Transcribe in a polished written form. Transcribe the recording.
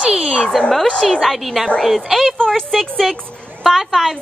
Moshi's ID number is A46655.